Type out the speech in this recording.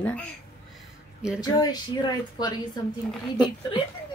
Joy, she write for you something. Read it. Read it.